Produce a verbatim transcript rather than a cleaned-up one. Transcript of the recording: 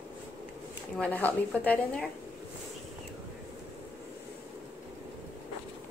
You wanna help me put that in there?